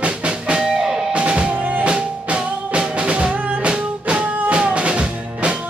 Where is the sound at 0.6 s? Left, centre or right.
Centre.